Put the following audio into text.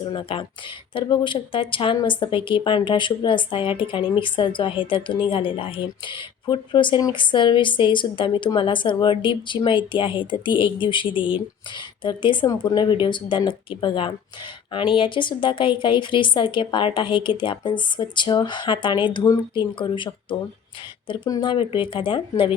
नका. तर बघू शकता, छान मस्तपैकी पांढरा शुभ्र असा या ठिकाणी मिक्सर जो आहे तर तो निघालेला आहे. फूड प्रोसेस मिक्सरविषयीसुद्धा मी तुम्हाला सर्व डीप जी माहिती आहे तर ती एक दिवशी देईल, तर ते संपूर्ण व्हिडिओसुद्धा नक्की बघा. आणि याचेसुद्धा काही काही फ्रीजसारखे पार्ट आहे की ते आपण स्वच्छ हाताने धुवून क्लीन करू शकतो. तर पुन्हा भेटू एखाद्या नवीन.